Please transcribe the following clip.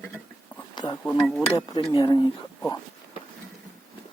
Отак воно буде примерненько. О.